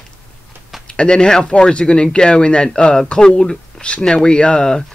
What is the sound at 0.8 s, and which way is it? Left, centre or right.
Speech, left.